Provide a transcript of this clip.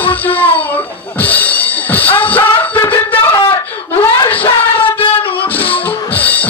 হুজুর, আর শাস্তি দিতে হয় ওই সারা দেন হুজুর।